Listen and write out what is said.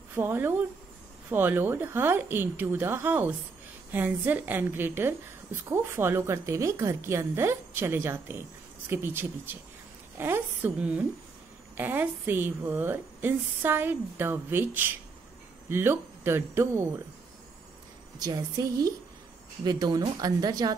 Followed her into the house. Hansel and Gretel उसको follow करते हुए घर के अंदर चले जाते हैं, उसके पीछे पीछे। As soon as they were inside, the witch locked the door. जैसे ही वे दोनों अंदर जाते।